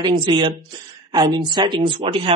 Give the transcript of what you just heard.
Settings here, and in settings what you have